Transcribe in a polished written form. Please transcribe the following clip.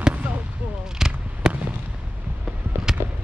So cool.